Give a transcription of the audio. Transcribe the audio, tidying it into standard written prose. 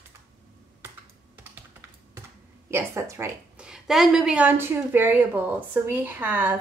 Yes, that's right. Then moving on to variables. So we have